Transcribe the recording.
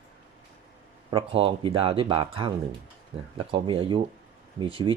ประคองบิดาด้วยบ่าข้างหนึ่งนะและเขามีอายุมีชีวิต